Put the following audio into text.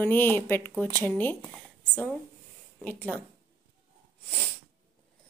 పెట్టుకోవచ్చండి. సో ఇట్లా.